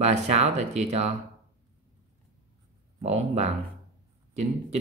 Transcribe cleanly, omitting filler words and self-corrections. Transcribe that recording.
36 ta chia cho 4 bằng 9.